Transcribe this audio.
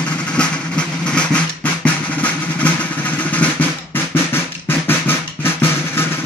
(no speech)